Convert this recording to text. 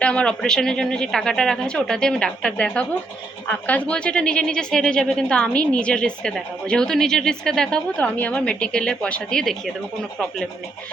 আমার অপারেশনের জন্য যে টাকাটা রাখা আছে ওটা দিয়ে আমি ডাক্তার দেখাবো। আকাশ বলছে এটা নিজে নিজে সেরে যাবে, কিন্তু আমি নিজের রিস্কে দেখাবো। যেহেতু নিজের রিস্কে দেখাবো, তো আমি আমার মেডিকেলের পয়সা দিয়ে দেখিয়ে দেবো, কোনো প্রবলেম নেই।